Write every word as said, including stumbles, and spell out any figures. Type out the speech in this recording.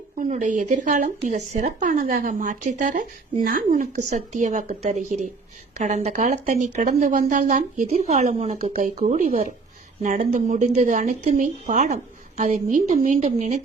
உன்னுடைய எதிர்காலம் மிக சிறப்பானதாக மாற்றித்தர நான் உனக்கு சத்திய வாக்கு தருகிறேன். கடந்த காலத்தை நீ கடந்து வந்தால்தான் எதிர்காலம் உனக்கு கைகூடி வரும். நடந்து முடிந்தது அனைத்துமே பாடம். அதை மீண்டும் மீண்டும் நினைத்து.